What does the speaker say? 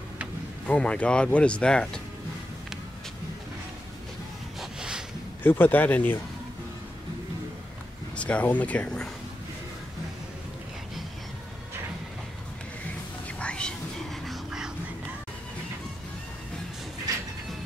Oh my god, what is that? Who put that in you? This guy holding the camera. You're an idiot. You probably shouldn't say that out loud, Linda.